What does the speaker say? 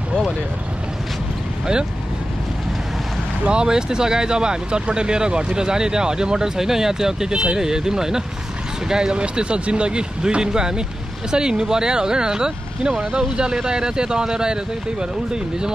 हो भने होइन। ल अब यस्तै छ गाइज, अब हामी चटपटे लिएर घरतिर जाने, त्यहाँ हरियो मटर छैन, यहाँ चाहिँ अब के के छैन हेरिदिउँ न होइन। सो गाइज अब यस्तै छ जिन्दगी, दुई दिनको हामी यसरी हिँड्नु पऱ्यो यार, हो कि त? किनभने त उज्यालो यता आइरहेको छ, यता अँध्यारो आइरहेको छ, त्यही भएर उल्टो हिँड्दैछु।